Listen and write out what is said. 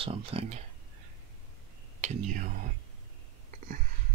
Something. Can you?